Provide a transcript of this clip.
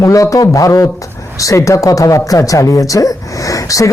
মূলত ভারত সেটা কথাবার্তা চালিয়েছে।